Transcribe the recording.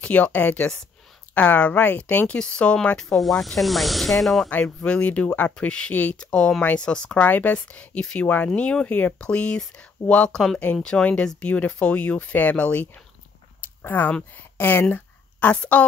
Your edges. All right, thank you so much for watching my channel. I really do appreciate all my subscribers. If you are new here, please welcome and join this beautiful you family. And as always,